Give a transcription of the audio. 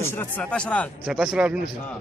المشرى 19000. 19000 المشرى.